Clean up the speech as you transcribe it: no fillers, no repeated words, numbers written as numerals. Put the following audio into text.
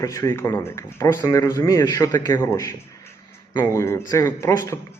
Працює економіка. Просто не розуміє, що таке гроші. Ну, це просто.